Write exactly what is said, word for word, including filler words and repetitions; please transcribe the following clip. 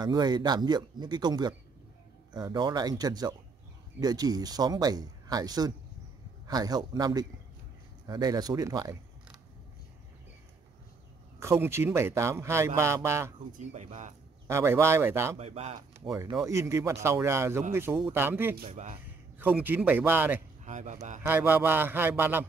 Người đảm nhiệm những cái công việc đó là anh Trần Dậu, địa chỉ xóm bảy Hải Sơn, Hải Hậu, Nam Định. Đây là số điện thoại không chín bảy tám hai ba ba không chín bảy ba à bảy ba bảy tám bảy ba. Ôi, nó in cái mặt sau ra giống cái số tám thế. không chín bảy ba này hai ba ba hai ba ba hai ba năm.